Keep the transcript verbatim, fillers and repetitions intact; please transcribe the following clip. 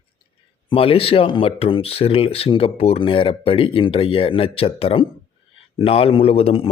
Malaysia மற்றும் சிறு Singapore நேரப்படி இன்றைய நட்சத்திரம் நாள் முழுவதும்.